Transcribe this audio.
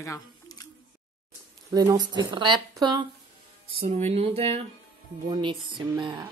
Raga, le nostre crepe sono venute buonissime.